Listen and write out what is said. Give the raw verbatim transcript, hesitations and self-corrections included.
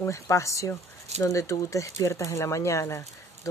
Un espacio donde tú te despiertas en la mañana.